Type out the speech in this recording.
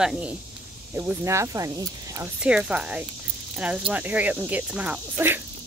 Funny. It was not funny. I was terrified, and I just wanted to hurry up and get to my house.